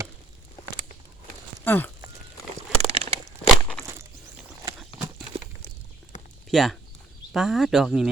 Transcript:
อ่ะ เพีย ป้าดดอกนี่แหม